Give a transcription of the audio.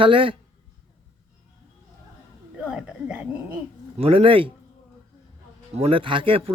সালে? হয়তো জানিনি। মনে নেই? মনে থাকে।